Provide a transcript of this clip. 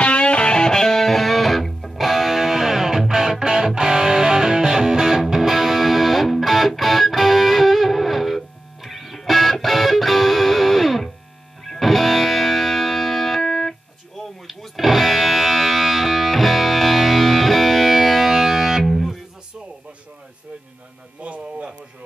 Znači ovo mu je gusti. Za solo, baš onaj srednji na to, ovo može.